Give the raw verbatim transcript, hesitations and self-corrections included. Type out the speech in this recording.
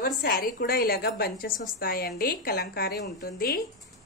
శారీ కూడా ఇలాగా బంచెస్ వస్తాయండి, కలంకారీ ఉంటుంది.